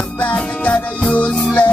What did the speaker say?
Back, I got a useless.